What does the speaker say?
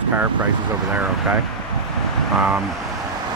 Car prices over there, okay?